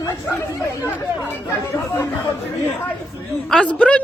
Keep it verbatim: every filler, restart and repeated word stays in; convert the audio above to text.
А зброю.